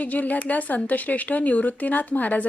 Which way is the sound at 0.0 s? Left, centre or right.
Left.